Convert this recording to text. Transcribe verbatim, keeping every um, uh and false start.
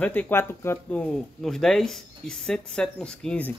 noventa e quatro cantos no, nos dez e cento e sete nos quinze.